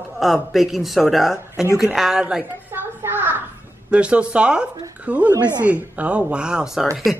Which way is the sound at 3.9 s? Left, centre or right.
Centre.